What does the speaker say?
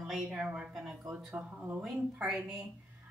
Later, we're gonna go to a Halloween party.